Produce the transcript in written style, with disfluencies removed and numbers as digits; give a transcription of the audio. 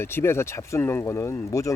집에서 잡순 놓은 거는 모종.